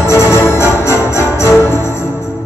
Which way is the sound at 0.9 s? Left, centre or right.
Right.